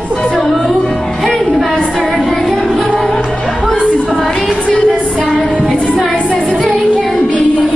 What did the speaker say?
So hang the bastard, hang him here, hoist his body to the sky. It's as nice as a day can be.